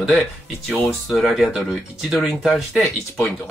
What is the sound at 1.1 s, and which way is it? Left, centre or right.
Speech, centre.